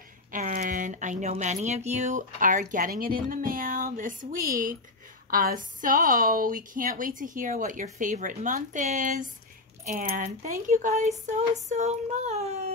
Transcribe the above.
And I know many of you are getting it in the mail this week. So we can't wait to hear what your favorite month is. And thank you guys so, so much.